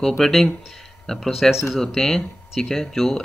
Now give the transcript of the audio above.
Cooperating processes होते हैं, ठीक है, जो।